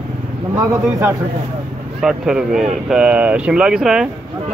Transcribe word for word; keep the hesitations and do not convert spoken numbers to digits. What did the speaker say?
लंबा कद्दू भी साठ रुपए। सट्ठ रुपए। ते शिमला किस तरह है?